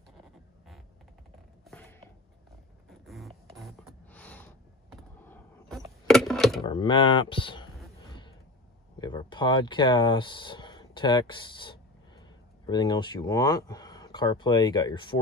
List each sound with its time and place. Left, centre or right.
1.7 s a sound: centre
6.6 s speech: centre
8.9 s speech: centre